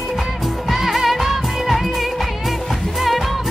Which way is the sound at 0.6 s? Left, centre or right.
Centre.